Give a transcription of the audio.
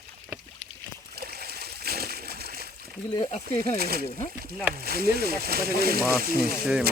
এগুলি আজকে এখানে রেখে দেবো। হ্যাঁ, মাছ নিচ্ছে।